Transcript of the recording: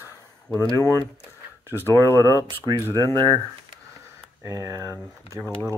With a new one, just oil it up, squeeze it in there, and give it a little.